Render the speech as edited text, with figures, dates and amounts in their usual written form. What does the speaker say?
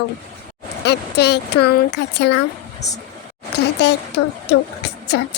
একটু একটু আমি খাচ্ছিলাম, একটু একটু।